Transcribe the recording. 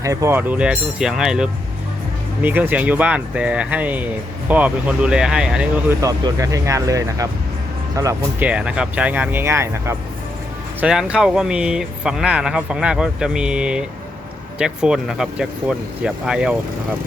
ให้พ่อดูแลเครื่องเสียงให้หรือ มีเครื่องเสียงอยู่บ้าน แต่ให้พ่อเป็นคนดูแลให้ อันนี้ก็คือตอบโจทย์การใช้งานเลยนะครับ สำหรับคนแก่นะครับใช้งานง่าย ๆนะครับ สัญญาณเข้าก็มีฝั่งหน้านะครับ ฝั่งหน้าก็จะมี jack phone นะครับ jack phone เสียบ RL นะครับ